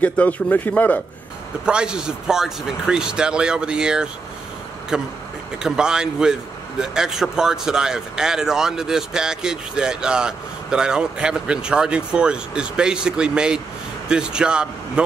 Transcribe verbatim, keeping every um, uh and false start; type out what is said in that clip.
Get those from Mishimoto. The prices of parts have increased steadily over the years, com combined with the extra parts that I have added onto this package that uh, that I don't haven't been charging for, is, is basically made this job no